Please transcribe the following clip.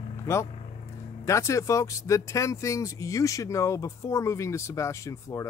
Well, that's it, folks. The 10 things you should know before moving to Sebastian, Florida.